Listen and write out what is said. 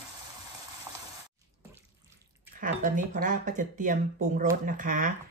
ค่ะ ตอนนี้พอล่าก็จะเตรียมปรุงรสนะคะ